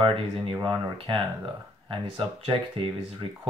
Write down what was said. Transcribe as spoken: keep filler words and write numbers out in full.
Parties in Iran or Canada, and its objective is.